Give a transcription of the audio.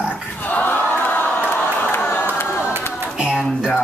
And